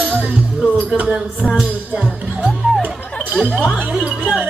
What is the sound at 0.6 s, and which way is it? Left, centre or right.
Music, right.